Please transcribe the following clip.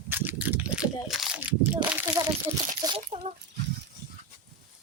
Викидаються. Давайте зараз я підписано.